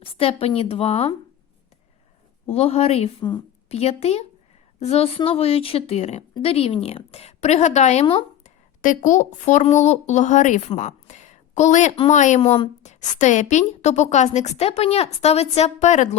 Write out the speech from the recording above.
В степені 2 логарифм 5 за основою 4 дорівнює. Пригадаємо таку формулу логарифма. Коли маємо степінь, то показник степеня ставиться перед